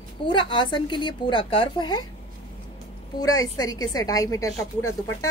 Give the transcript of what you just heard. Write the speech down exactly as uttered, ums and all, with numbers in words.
पूरा आसन के लिए पूरा कर्व है, पूरा इस तरीके से ढाई मीटर का पूरा दुपट्टा।